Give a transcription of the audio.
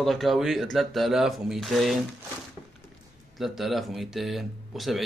كاوي 3200، 3270.